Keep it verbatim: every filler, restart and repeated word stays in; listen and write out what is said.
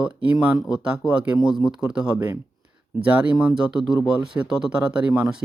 ঈমান ও তাকওয়াকে মজবুত করতে হবে। যার ঈমান যত দুর্বল, সে তত তাড়াতাড়ি মানসিক।